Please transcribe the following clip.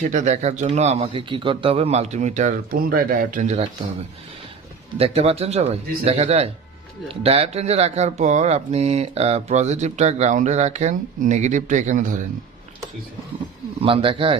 সেটা দেখার জন্য আমাকে কি করতে হবে, মাল্টিমিটার পুনরায় ডায়োড রেঞ্জে রাখতে হবে। দেখতে পাচ্ছেন সবাই? দেখা যায়? ডায়োড রেঞ্জে রাখার পর আপনি পজিটিভটা গ্রাউন্ডে রাখেন, নেগেটিভটা এখানে ধরেন, মান দেখায়।